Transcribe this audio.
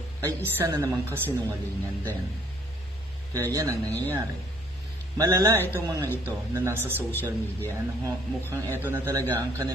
Ay isa na namang kasinungalingan din. Kaya yan ang nangyayari. Malala itong mga ito na nasa social media. Ano ho, mukhang ito na talaga ang kanilang